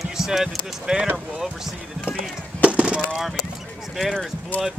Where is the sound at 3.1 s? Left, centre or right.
Centre.